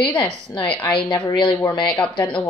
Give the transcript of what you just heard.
Do this. Now, I never really wore makeup, didn't know